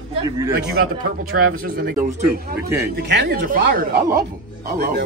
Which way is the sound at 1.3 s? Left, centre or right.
Right.